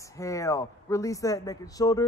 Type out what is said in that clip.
Exhale, release that neck and shoulder.